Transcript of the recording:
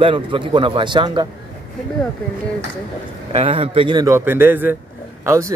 Gani watoto wa kike wanavaa shanga? Maybe wapendeze. Pengine ndo wapendeze, au sio?